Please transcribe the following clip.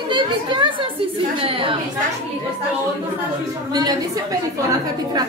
Είναι δικιά σας η σημαία. Δηλαδή σε περιφορά θα την κρατάτε.